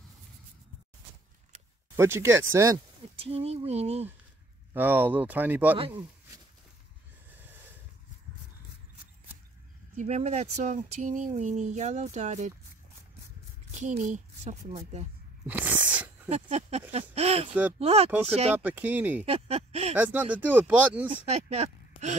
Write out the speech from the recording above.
What'd you get, Sin? A teeny weeny. Oh, a little tiny button. Do you remember that song, Teeny Weeny Yellow Dotted Bikini? Something like that. It's the Look, polka dot bikini. That's nothing to do with buttons. I know.